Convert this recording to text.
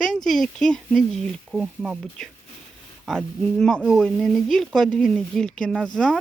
Гортензії, які недільку, мабуть, ой, не недільку, а 2 недільки назад.